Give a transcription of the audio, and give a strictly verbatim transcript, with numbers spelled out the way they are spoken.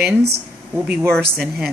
Twins will be worse than him.